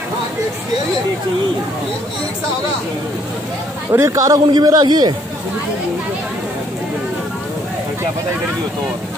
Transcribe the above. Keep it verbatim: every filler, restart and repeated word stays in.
और ये कारा कौन की मेरा ये? क्या पता इधर भी हो तो।